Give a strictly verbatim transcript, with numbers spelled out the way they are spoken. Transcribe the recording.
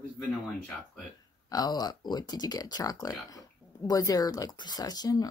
It was vanilla and chocolate. Oh, what did you get? Chocolate. Chocolate. Was there like procession?